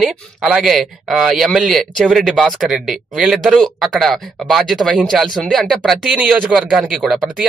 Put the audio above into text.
అలాగే ఎమ్మెల్యే చెవిరెడ్డి భాస్కర్ రెడ్డి, వీళ్ళిద్దరూ అక్కడ బాధ్యత వహించాల్సి ఉంది. అంటే ప్రతి నియోజకవర్గానికి కూడా, ప్రతి